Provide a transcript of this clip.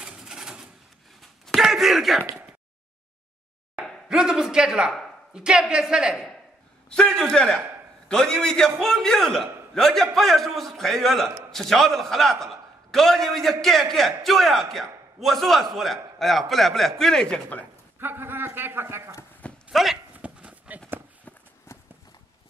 干别了干！人都不是干着了，你干不干算了你？算就算了，跟你们一点混命了，人家8月15是团圆了，吃香的了，喝辣的了，跟你们一点干干就要干，我说我说了，哎呀，不来不来，归来一个不来。看看看看，干看干看，上来。